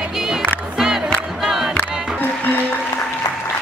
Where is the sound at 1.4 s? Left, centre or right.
Centre.